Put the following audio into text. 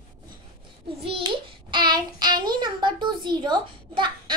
We add any number to 0, the